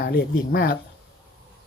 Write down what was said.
เลขวิ่งมา